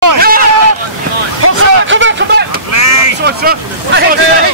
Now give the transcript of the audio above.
Come back, come back, come back! Sorry, sir.